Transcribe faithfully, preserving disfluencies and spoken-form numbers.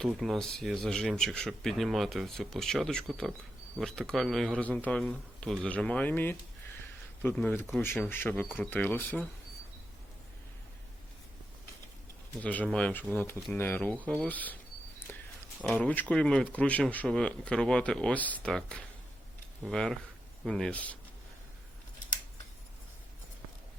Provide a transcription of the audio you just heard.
Тут у нас є зажимчик, щоб піднімати цю площадочку так, вертикально і горизонтально. Тут зажимаємо її. Тут ми відкручуємо, щоб крутилося. Зажимаємо, щоб воно тут не рухалось. А ручкою ми відкручуємо, щоб керувати ось так. Вверх, вниз.